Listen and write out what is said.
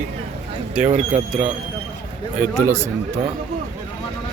దేవరకద్ర ఎద్దుల సంత.